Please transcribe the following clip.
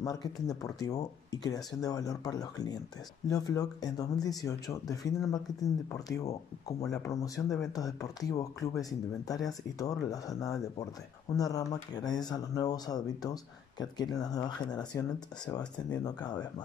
Marketing deportivo y creación de valor para los clientes. Lovelock en 2018 define el marketing deportivo como la promoción de eventos deportivos, clubes, indumentarias y todo relacionado al deporte. Una rama que gracias a los nuevos hábitos que adquieren las nuevas generaciones se va extendiendo cada vez más.